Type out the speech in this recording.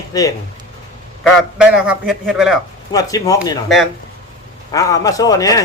เลข ก็ได้แล้วครับเฮ็ดไว้แล้ว งวด16นี่เนาะ แมน เอามาโซ่เนี่ย